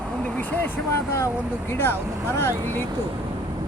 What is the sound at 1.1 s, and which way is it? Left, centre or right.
Speech, left.